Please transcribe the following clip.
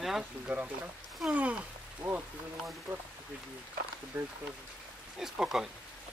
Gorączka? O, to normalnie do pracy przychodziłem. I spokojnie.